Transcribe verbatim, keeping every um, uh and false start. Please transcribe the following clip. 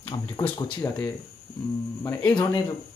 আমি রিকোয়েস্ট করছি যাতে মানে এই ধরনের।